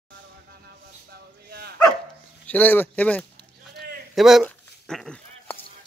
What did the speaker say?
शिला, हे बघ, हे बघ, हे बघ.